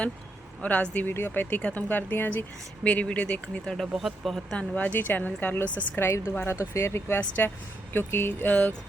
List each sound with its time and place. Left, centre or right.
0.6 s speech: centre
3.8 s speech: centre
4.5 s speech: centre
6.0 s speech: left
7.2 s speech: left